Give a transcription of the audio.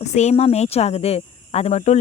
சேமாக மேட்ச் ஆகுது. அது மட்டும்.